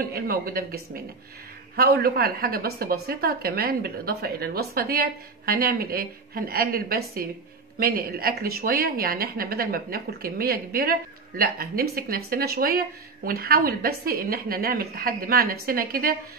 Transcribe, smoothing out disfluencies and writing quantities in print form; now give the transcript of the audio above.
الموجودة في جسمنا. هقول لكم على حاجة بس بسيطة كمان بالإضافة إلى الوصفة ديت. هنعمل إيه؟ هنقلل بس من الأكل شوية، يعني إحنا بدل ما بناكل كمية كبيرة لا، نمسك نفسنا شوية ونحاول بس ان إحنا نعمل تحدي مع نفسنا كده.